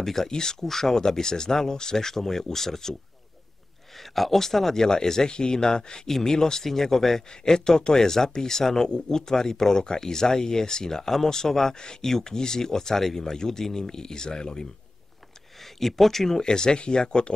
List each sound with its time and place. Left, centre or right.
0.0 s speech: centre
4.0 s speech: centre; by 6.0 s left
6.0 s speech: centre
15.6 s speech: centre
16.3 s speech: left